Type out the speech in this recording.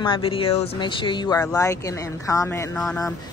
My videos, make sure you are liking and commenting on them.